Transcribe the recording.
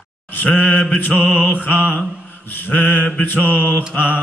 Żeby czocha, żeby czocha.